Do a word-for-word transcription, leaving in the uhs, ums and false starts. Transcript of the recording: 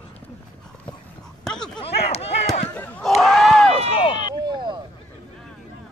Four.